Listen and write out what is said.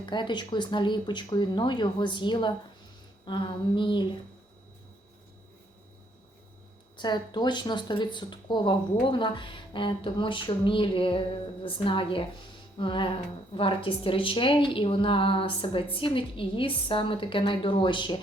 Етикеточкою з наліпочкою, но його з'їла міль. Це точно 100% вовна, тому що міль знає вартість речей, і вона себе цінить і їсть саме таке найдорожче.